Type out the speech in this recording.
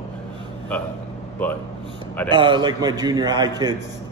But I digress. Like my junior high kids.